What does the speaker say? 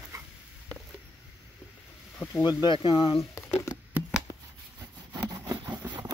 Put the lid back on.